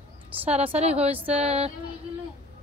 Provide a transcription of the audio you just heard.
সারাসারি হয়েছে।